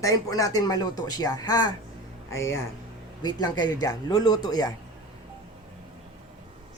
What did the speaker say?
Antayin po natin maluto siya, ha? Ayan. Wait lang kayo dyan. Luluto yan.